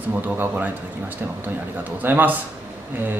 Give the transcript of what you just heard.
つも動画をご覧いただきまして誠にありがとうございます。